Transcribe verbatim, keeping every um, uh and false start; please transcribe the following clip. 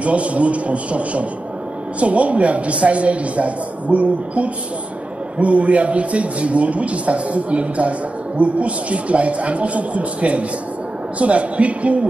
Just road construction. So what we have decided is that we will put, we will rehabilitate the road, which is thirty-two kilometers. We'll put street lights and also put curbs so that people.